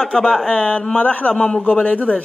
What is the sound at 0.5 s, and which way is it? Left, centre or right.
A man's voice, left.